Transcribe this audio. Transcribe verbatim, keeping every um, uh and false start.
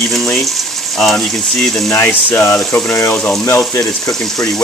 Evenly. Um, you can see the nice, uh, the coconut oil is all melted. It's cooking pretty well.